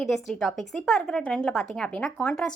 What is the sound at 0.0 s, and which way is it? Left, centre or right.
Speech, centre.